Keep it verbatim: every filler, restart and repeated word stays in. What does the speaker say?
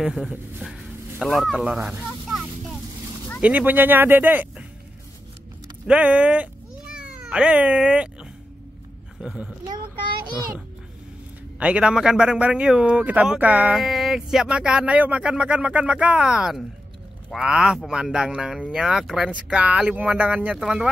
Telur-teluran. Ini punyanya adek, Dek. Dek. Adek. Ayo kita makan bareng-bareng yuk. Kita buka. Siap makan. Ayo makan, makan, makan, makan. Wah, pemandangannya keren sekali pemandangannya, teman-teman.